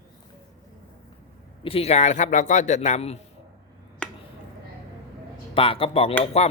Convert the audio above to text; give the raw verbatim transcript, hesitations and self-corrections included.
วิธีการครับเราก็จะนำ ปากกระป๋องเราคว่ำ